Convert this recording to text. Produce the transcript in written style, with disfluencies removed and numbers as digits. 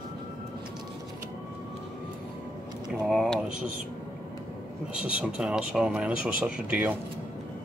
Oh, this is something else. Oh man, this was such a deal.